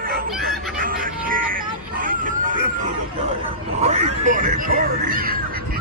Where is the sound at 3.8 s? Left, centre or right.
Centre.